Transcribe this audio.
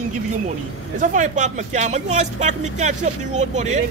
Give you money. It's a fine park my car, man. You want to park me car up the road, buddy?